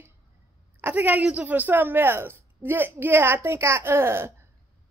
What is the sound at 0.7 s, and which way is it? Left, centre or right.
A woman's voice, right.